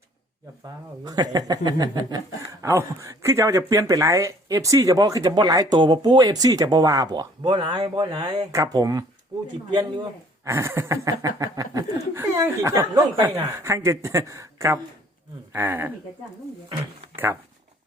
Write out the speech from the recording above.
อย่าฟ้าวอยู่ใจ เอาคือจะเปลี่ยนไปหลาย FC จะบ่คือจะบ่หลายตัวบ่ปู FC จะบ่ว่าบ่ บ่หลายบ่หลาย ครับผม กูสิเปลี่ยนอยู่ ยังสิจับลงไปน่ะ ห้างจะครับ ครับ